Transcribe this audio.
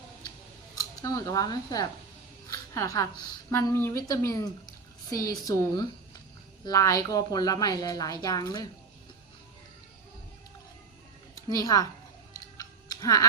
ต้องเหมือนกับว่าไม่แซ่บ ค่ะ มันมีวิตามินซีสูง หลายกว่าผลไม้หลายๆ อย่างเลย นี่ค่ะ หา